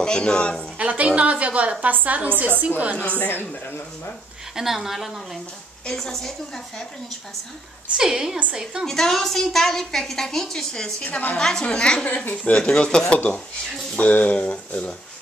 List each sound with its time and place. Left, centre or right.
0.0 s speech: centre
0.7 s a woman's voice: right
3.0 s a woman's voice: left
4.6 s a woman's voice: centre
8.0 s a woman's voice: centre
8.8 s a woman's voice: centre
11.1 s a woman's voice: left
11.3 s a woman's voice: centre